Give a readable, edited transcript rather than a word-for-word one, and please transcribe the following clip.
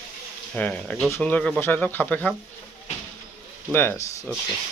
হ্যাঁ, একদম সুন্দর করে বসায় দাও, খাপে খাপ, ব্যাস, ওকে।